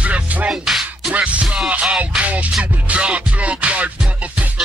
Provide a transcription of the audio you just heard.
Death Row. West Side Outlaws till we die, thug life, motherfucker.